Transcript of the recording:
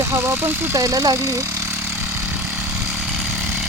हवा पण सुटायला लागली.